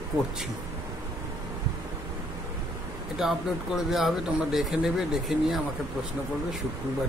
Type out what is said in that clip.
করছি। এটা আপলোড করে দেওয়া হবে, তোমরা দেখে নেবে, দেখে নিয়ে আমাকে প্রশ্ন করবে। শুক্রবার।